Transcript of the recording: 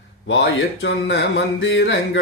வாயச் சொன்ன மந்திரங்கள்.